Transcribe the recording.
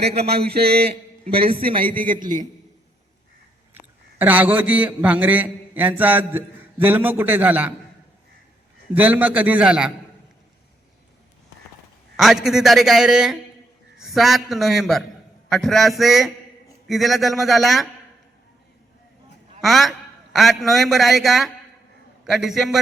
कार्यक्रमाविषयी बरीचशी माहिती घेतली. राघोजी भांगरे यांचा जन्म कुठे झाला, जन्म कधी झाला? आज किती तारीख आहे रे? 7 नोव्हेंबर 1800 कितीला जन्म झाला? हा, 8 नोव्हेंबर आहे का, का डिसेंबर?